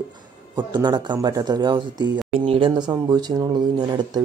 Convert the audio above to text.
ഒട്ടും നടക്കാൻ പറ്റാത്ത ഒരു അവസ്ഥ. പിന്നീട് എന്താ സംഭവിച്ചതെന്നുള്ളത് ഞാൻ അടുത്ത.